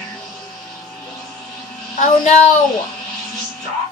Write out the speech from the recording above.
Oh no! Stop.